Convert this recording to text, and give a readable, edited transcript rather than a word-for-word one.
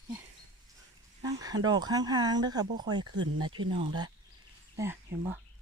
เนี่ย นั่งดอกห่างๆ เด้อค่ะ บ่ค่อยขึ้นนะพี่น้องเด้อ เนี่ย เห็นบ่